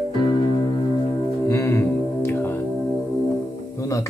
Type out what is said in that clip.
Tikhan tunah.